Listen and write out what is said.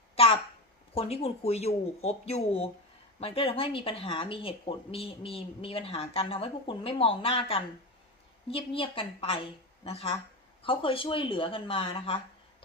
กับคนที่คุณคุยอยู่คบอยู่ มันก็เลยทำให้มีปัญหามีเหตุผลมีปัญหากันทำให้พวกคุณไม่มองหน้ากัน เงียบๆกันไปนะคะเขาเคยช่วยเหลือกันมานะคะ